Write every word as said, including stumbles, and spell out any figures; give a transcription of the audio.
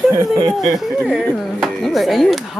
You and you.